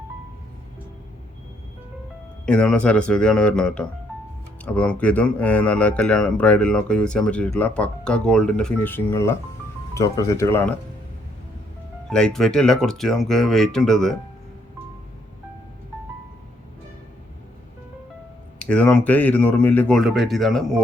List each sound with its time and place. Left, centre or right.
2.5 s speech: centre
12.0 s speech: centre
18.6 s speech: centre